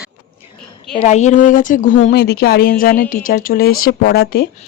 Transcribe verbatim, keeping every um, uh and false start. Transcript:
রাইয়ের হয়ে গেছে ঘুম, এদিকে আরিয়ান জানের টিচার চলে এসেছে পড়াতে।